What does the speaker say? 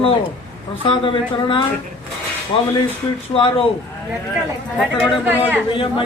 ప్రసాద వితరణ బాబులీ స్వీట్స్ వారు Kothagudem road VM.